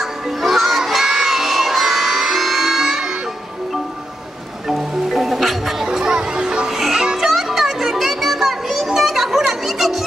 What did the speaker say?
答えはちょっとぐて沼みんながほら見て。